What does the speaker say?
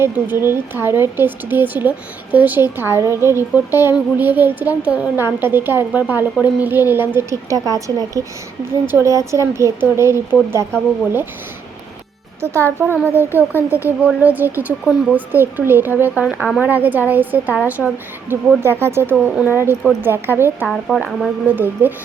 দুজনেরই thyroid test দিয়েছিল, তো সেই থাইরয়েডের রিপোর্টটাই আমি গুলিয়ে ফেলছিলাম। তো নামটা দেখে আরেকবার ভালো করে মিলিয়ে নিলাম যে ঠিকঠাক আছে নাকি। দেন চলে যাচ্ছিলাম ভেতরে রিপোর্ট দেখাবো বলে। তো তারপর আমাদেরকে ওখান থেকে বললো যে কিছুক্ষণ বসতে, একটু লেট হবে, কারণ আমার আগে যারা এসেছে তারা সব রিপোর্ট দেখাচ্ছে, তো ওনারা রিপোর্ট দেখাবে, তারপর আমারগুলো দেখবে।